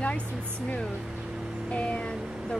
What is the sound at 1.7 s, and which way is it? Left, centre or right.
Speech, left.